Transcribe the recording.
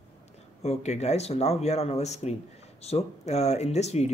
Okay guys, so now we are on our screen. So in this video